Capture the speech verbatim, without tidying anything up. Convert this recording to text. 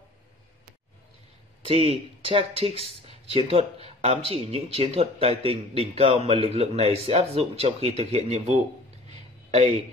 T. Tactics, chiến thuật, ám chỉ những chiến thuật tài tình đỉnh cao mà lực lượng này sẽ áp dụng trong khi thực hiện nhiệm vụ. A.